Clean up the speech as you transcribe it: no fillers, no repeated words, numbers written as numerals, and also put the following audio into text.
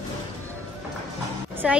So,